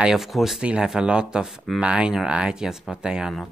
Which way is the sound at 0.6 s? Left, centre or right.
Centre.